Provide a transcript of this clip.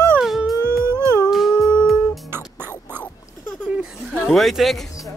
Hoe heet ik?